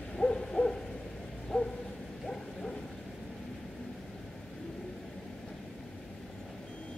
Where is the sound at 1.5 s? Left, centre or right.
Centre.